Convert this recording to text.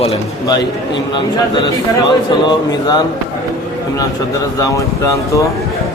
বলেন। ভাই, ইমরান সর্দারের সোয়াল ছিল মিজান, ইমরান সর্দারের জামাই প্রান্ত।